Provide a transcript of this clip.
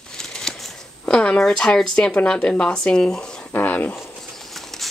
A retired Stampin' Up! Embossing.